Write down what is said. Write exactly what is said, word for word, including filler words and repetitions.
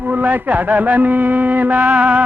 Kadala Neela.